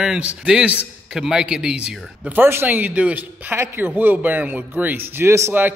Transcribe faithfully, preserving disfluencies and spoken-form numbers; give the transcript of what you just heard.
This could make it easier. The first thing you do is pack your wheel bearing with grease, just like